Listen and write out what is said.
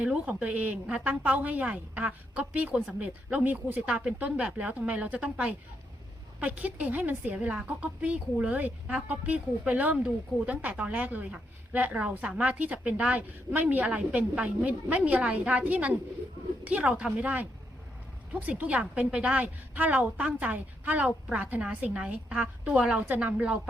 รู้ของตัวเองนะคะตั้งเป้าให้ใหญ่นะคะก๊อปปี้คนสำเร็จ เรามีครูสิตาเป็นต้นแบบแล้วทำไมเราจะต้องไปคิดเองให้มันเสียเวลาก็ก๊อปปี้ครูเลยนะคะก๊อปปี้ครูไปเริ่มดูครูตั้งแต่ตอนแรกเลยค่ะ และเราสามารถที่จะเป็นได้ไม่มีอะไรเป็นไปไม่มีอะไรนะคะที่เราทำไม่ได้ ทุกสิ่งทุกอย่างเป็นไปได้ ถ้าเราตั้งใจ ถ้าเราปรารถนาสิ่งไหนนะคะตัวเราจะนำเรา